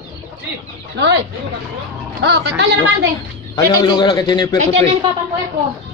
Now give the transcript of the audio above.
Si. Noy. Oh, kay talla na balde. Ano lugar que tiene puerco? Kay tiene papa puerco.